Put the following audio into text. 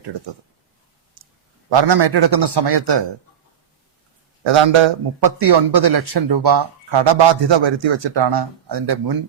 ഏറ്റെടുത്തത്. ഭരണം ഏറ്റെടുക്കുന്ന സമയത്ത് ഏതാണ്ട് 39 ലക്ഷം രൂപ കടബാധ്യത വരുത്തി വെച്ചിട്ടാണ് അതിന്റെ മുൻ